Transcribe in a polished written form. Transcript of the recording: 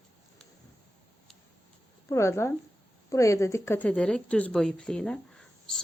Buradan buraya da dikkat ederek düz boy ipliğine.